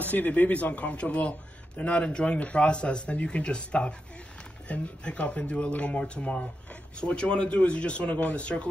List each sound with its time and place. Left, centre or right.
0.0 s speech: left